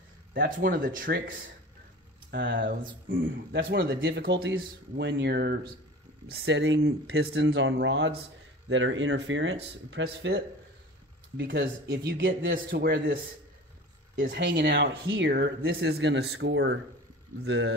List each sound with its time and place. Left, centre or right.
0.3 s speech: right
2.3 s speech: right